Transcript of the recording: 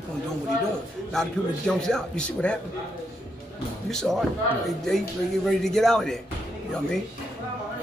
On doing what he's doing. A lot of people jumps out. You see what happened? You saw it. They get ready to get out of there. You know what I mean?